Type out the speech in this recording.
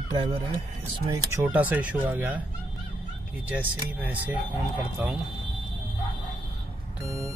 Driver है, इसमें एक छोटा सा इशू आ गया है कि जैसे ही मैं इसे ऑन करता हूँ तो।